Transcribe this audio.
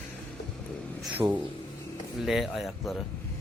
Şu L ayakları.